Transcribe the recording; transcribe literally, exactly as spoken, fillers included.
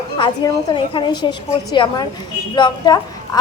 আজকের মতন এখানেই শেষ করছি আমার ব্লগটা।